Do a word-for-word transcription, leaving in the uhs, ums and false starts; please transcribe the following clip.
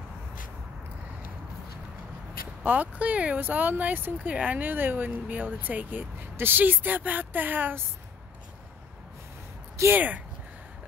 All clear. It was all nice and clear. I knew they wouldn't be able to take it. Does she step out the house? Get her!